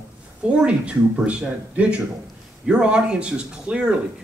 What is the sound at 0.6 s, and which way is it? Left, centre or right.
Speech, centre.